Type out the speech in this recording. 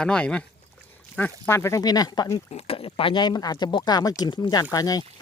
น้อยมา อ่ะบ้านไปทั้งพี่นะปลาใหญ่มันอาจจะบ่กล้ามากินมันย่านปลาใหญ่